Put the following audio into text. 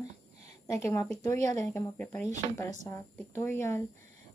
Daghan kay mga pictorial, daghan kay mga preparation para sa pictorial.